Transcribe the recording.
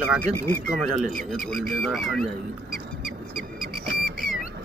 लगा के धूप का मजा ले लेंगे थोड़ी देर, ठंड जाएगी।